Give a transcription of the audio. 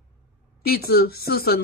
地支巳申。